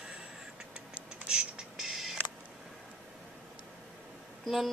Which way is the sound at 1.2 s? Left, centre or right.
Centre.